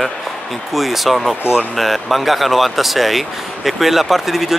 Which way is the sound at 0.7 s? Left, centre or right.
Centre.